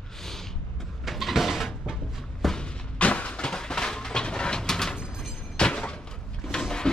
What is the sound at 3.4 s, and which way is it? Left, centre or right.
Vehicle, centre.